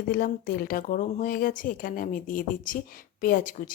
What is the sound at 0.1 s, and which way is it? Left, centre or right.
A woman's voice, left.